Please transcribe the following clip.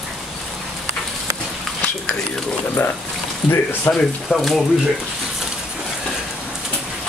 Čekaj, jebo ga, da. Gdje, stani tamo malo bliže.